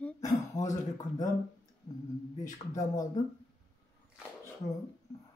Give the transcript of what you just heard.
Hozirgi kunda 5 kun dam oldim. Shu.